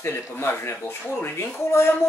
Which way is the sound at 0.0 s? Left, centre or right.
Left.